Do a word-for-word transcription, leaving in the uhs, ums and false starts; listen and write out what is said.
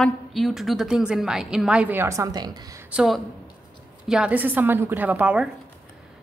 You to do the things in my in my way or something. So yeah, this is someone who could have a power.